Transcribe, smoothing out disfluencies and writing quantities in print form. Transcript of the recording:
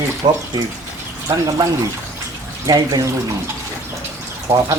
กบที่ มันกำลังดี ใหญ่เป็นรุ่น พ่อพัน